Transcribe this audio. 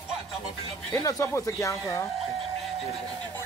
You're not supposed to can't cross.